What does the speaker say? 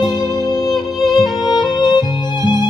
(no speech)